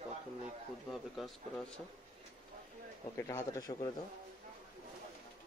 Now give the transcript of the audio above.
কত নিখুঁতভাবে কাজ করা আছে। ওকে, এটা হাতাটা শো করে দাও।